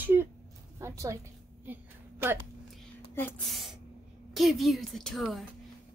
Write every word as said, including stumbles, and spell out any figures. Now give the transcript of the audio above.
That's like, but let's give you the tour.